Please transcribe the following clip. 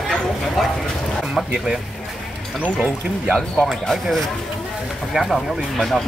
Mất việc liền. Anh uống rượu kiếm vợ kiếm con rồi chở chứ không dám đâu, không dám đi mình đâu.